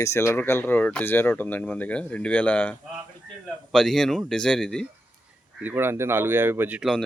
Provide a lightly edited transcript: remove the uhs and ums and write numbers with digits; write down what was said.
Silver colour Dzire ఒకటి ఉందండి మన దగ్గర. 2015 డిజైర్ ఇది. ఇది కూడా అంటే 450 బడ్జెట్లో ఉంది.